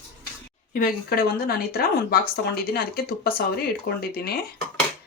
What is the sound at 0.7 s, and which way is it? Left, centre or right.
Speech, left.